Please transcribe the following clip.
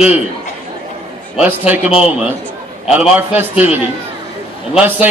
Do. Let's take a moment out of our festivities and let's say